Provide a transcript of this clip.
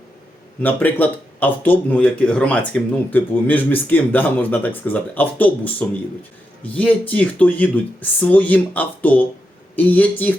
Наприклад, авто, ну, як громадським, ну, типу, міжміським, да, можна так сказати, автобусом їдуть. Є ті, хто їдуть своїм авто, і є ті,